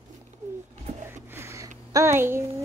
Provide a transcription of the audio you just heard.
Oi.